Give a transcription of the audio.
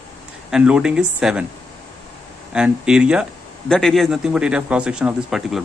and loading is 7, and area, that area is nothing but area of cross section of this particular.